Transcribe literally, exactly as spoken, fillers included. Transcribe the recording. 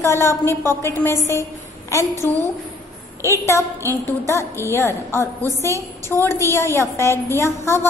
निकाला अपने पॉकेट में से, and threw it up into the air, और उसे छोड़ दिया या फेंक दिया हवा।